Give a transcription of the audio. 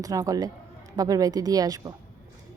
করলে বাপের বাড়িতে দিয়ে আসবো।